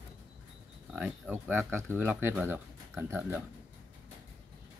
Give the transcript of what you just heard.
Đấy, ốc ác các thứ lóc hết vào rồi, cẩn thận rồi.